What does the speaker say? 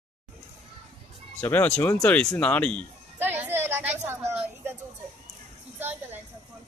小朋友，请问这里是哪里？这里是篮球场的一个柱子，其中一个篮球框。